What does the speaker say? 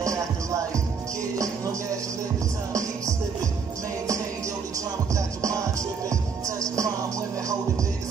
Afterlife. Get it, long as you live, the time keeps slipping. Maintain, yo, the drama got your mind tripping. Touch prime women holding big.